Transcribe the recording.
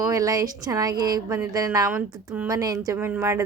ಎಲ್ಲ ಎಷ್ಟು ಚೆನ್ನಾಗಿ ಬಂದಿದ್ದಾರೆ. ನಾವಂತೂ ತುಂಬಾ ಎಂಜಾಯ್ಮೆಂಟ್ ಮಾಡಿದ್ವಿ.